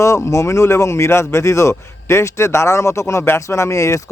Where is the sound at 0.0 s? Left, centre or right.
Left.